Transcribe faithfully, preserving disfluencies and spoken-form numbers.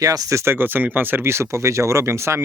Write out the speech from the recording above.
Piasty, z tego co mi pan serwisu powiedział, robią sami.